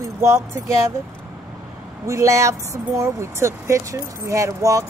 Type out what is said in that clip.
We walked together. We laughed some more. We took pictures. We had a walk.